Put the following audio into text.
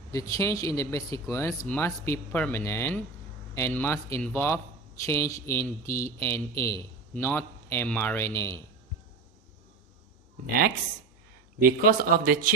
The change in the base sequence must be permanent and must involve change in DNA, not mRNA. Next, because of the